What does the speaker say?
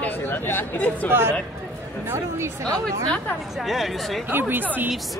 But not only is it alarm, Oh, it's not that exact. Yeah, you see? It receives.